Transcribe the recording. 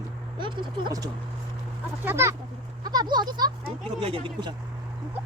응, 그건 잡초인가? 어, 잡초. 아, 잡초. 아빠, 무 어딨어? 이거 뭐야 이게 꽃이야.